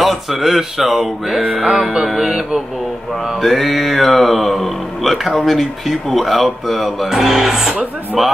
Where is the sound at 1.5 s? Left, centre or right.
Centre.